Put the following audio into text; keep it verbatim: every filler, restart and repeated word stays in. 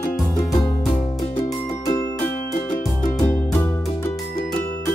(no speech)